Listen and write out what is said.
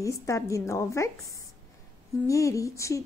Star di Novex, i miei ricci